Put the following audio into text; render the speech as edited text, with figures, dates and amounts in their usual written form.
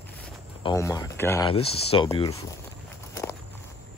Oh my God, this is so beautiful.